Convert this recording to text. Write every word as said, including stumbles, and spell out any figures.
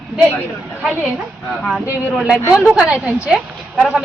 देवी खाली आहे ना? हा, देवी रोडला आहे. दोन दुकान आहे त्यांचे, कारण का.